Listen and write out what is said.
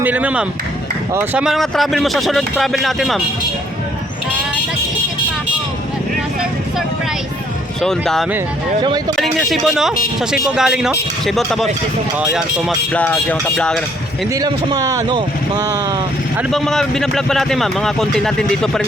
Pamilya mo, ma'am. Oh, sa mga travel mo sa sunod travel natin, ma'am. Nag-iisip pa ako. Surprise. So, ang dami. So, ito galing niya Cebu, no? Sa Cebu galing, no? Cebu, tapos. Oh, yan, Tomas Vlog, yung ka-vlogger. Hindi lang sa mga, ano, mga, ano bang mga binablog pa natin, ma'am? Mga content natin dito pa rin.